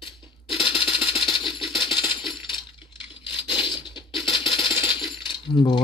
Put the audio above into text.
Boa.